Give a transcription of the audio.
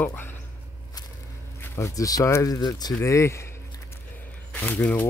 I've decided that today I'm going to